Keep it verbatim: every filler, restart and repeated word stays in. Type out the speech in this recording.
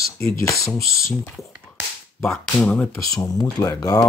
Edição cinco. Bacana, né, pessoal? Muito legal.